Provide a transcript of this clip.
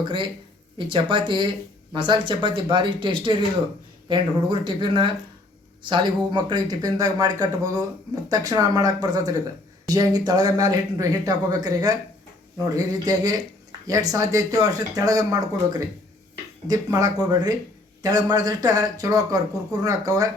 ರೀ. ಈ ಚಪಾತಿ ಮಸಾಲೆ ಚಪಾತಿ ಭಾರಿ ಟೇಸ್ಟಿ ರೀ ಇದು. ಏನು ಹುಡುಗರು ಟಿಫಿನ, ಶಾಲಿಗೆ ಹೋಗೋ ಮಕ್ಳಿಗೆ ಟಿಫಿನ್ದಾಗ ಮಾಡಿ ಕಟ್ಬೋದು ಮತ್ತು ತಕ್ಷಣ ಮಾಡಕ್ಕೆ ಬರ್ತೈತೆ ರೀ ಇದು. ಈಸಿಯಾಗಿ ತೆಳಗ ಮೇಲೆ ಹಿಟ್ಟು ಹಿಟ್ಟು ಹಾಕೋಬೇಕ್ರಿ. ಈಗ ನೋಡಿರಿ, ಈ ರೀತಿಯಾಗಿ ಎಷ್ಟು ಸಾಧ್ಯ ಐತೋ ಅಷ್ಟು ತೆಳಗೆ ಮಾಡ್ಕೋಬೇಕ್ರಿ. ದಿಪ್ಪ ಮಾಡಕ್ಕೆ ಹೋಗ್ಬೇಡ್ರಿ. ತೆಳಗೆ ಮಾಡಿದಷ್ಟು ಚಲೋ ಆಕ್ಕವ್ರಿ, ಕುರ್ಕುರ್ನ ಆಕ್ಕವ.